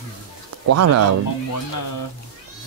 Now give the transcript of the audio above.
Quá là mong muốn.